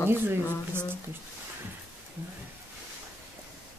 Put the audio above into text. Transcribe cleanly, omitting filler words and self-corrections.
Снизу ее заплести. То есть.